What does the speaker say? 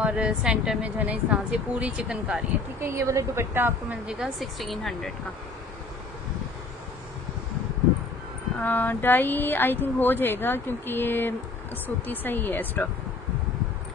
और सेंटर में जो है ना इस तरह से पूरी चिकनकारी है, ठीक है। ये वाला दुपट्टा आपको मिल जाएगा 1600 का। Die I think हो जाएगा क्योंकि ये सूती सही है स्टफ।